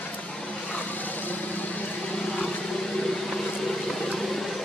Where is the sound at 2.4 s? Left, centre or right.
Centre.